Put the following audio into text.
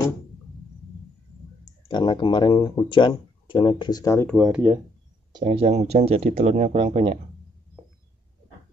Karena kemarin hujan, hujannya deras sekali 2 hari ya. Siang-siang hujan jadi telurnya kurang banyak.